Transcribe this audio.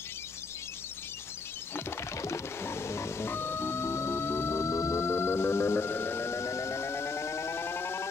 (no speech)